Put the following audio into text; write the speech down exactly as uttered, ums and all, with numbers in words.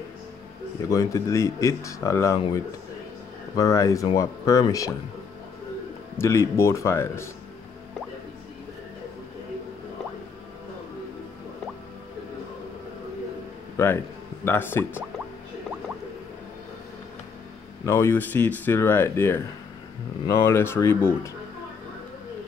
You're going to delete it along with Verizon W A P permission. Delete both files. Right, that's it. Now you see it's still right there. Now let's reboot.